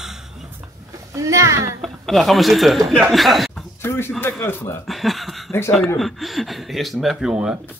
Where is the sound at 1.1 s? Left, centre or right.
Right.